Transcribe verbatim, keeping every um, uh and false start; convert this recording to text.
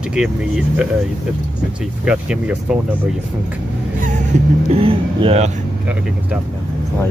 To give me, uh, uh, you forgot to give me your phone number, you funk. Yeah. Okay, you can stop now.